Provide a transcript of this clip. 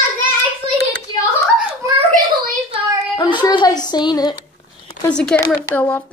That actually hit y'all. We're really sorry. I'm sure they've seen it because the camera fell off.